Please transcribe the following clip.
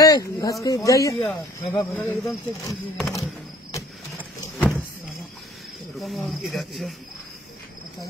घस के जाइए। एकदम चेक कीजिए। इधर।